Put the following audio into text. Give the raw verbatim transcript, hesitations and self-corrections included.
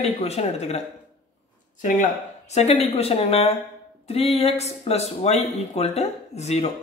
Equation எடுத்துக்கிறேன், சரிங்களா? Second equation என்ன? Three x plus y equal to zero.